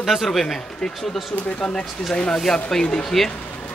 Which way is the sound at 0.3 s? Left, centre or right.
Centre.